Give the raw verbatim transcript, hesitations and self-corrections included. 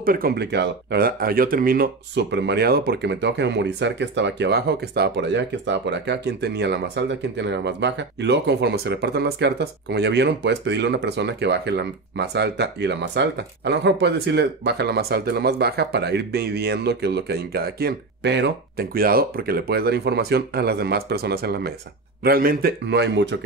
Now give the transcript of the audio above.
Complicado. La verdad, yo termino súper mareado porque me tengo que memorizar qué estaba aquí abajo, qué estaba por allá, qué estaba por acá, quién tenía la más alta, quién tenía la más baja. Y luego, conforme se repartan las cartas, como ya vieron, puedes pedirle a una persona que baje la más alta y la más alta. A lo mejor puedes decirle baja la más alta y la más baja para ir midiendo qué es lo que hay en cada quien. Pero ten cuidado porque le puedes dar información a las demás personas en la mesa. Realmente no hay mucho que